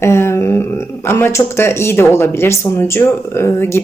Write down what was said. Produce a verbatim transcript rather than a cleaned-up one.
Ama çok da iyi de olabilir sonucu gibi.